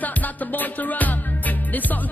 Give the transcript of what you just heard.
That about to rock. This something.